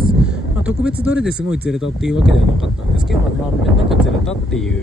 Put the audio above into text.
まあ、特別どれですごい釣れたっていうわけではなかったんですけど、まあ、まんべんなく釣れたっていう。